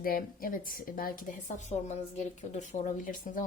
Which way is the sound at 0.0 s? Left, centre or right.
Left.